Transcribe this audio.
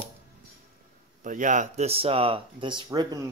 But yeah, this ribbon